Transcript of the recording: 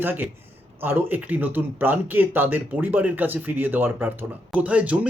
থাকে আরও একটি নতুন প্রাণকে তাদের পরিবারের কাছে ফিরিয়ে দেওয়ার প্রার্থনা। কোথায় জন্মে?